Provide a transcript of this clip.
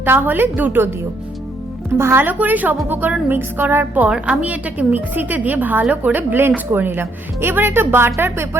তাহলে দুটো দিও। ভালো করে সব উপকরণ মিক্স করার পর আমি এটাকে মিক্সিতে দিয়ে ভালো করে ব্লেন্ড করে নিলাম। এবার একটা বাটার পেপার।